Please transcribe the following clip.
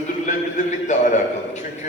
Sürdürülebilirlikle alakalı. Çünkü